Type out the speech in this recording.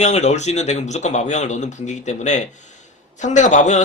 넣을 수 있는 덱은 무조건 마부양을 넣는 분기이기 때문에 상대가 마부양을